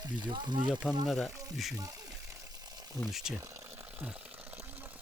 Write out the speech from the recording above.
Video bunu yapanlara düşün. Konuşacağım. Bak.